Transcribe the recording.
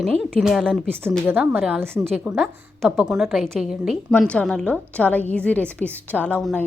తినేయాలనిపిస్తుంది కదా, మరి ఆలస్యం చేయకుండా తప్పకుండా ట్రై చేయండి. మన ఛానల్లో చాలా ఈజీ రెసిపీస్ చాలా ఉన్నాయి.